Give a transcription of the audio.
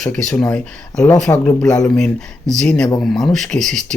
কিছু নয়। আল্লাহ পাক রব্বুল আলামিন জিন এবং মানুষকে সৃষ্টি।